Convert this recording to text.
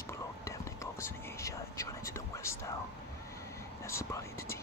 Below, definitely focus in Asia, China to the west now. That's probably the.